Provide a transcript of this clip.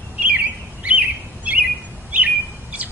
(no speech)